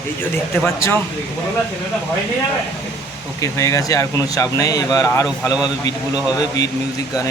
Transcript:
এই যে দেখতে পাচ্ছ, ওকে হয়ে গেছে, আর কোনো চাপ নেই। এবার আরও ভালোভাবে বিটগুলো হবে, বিট মিউজিক গানের।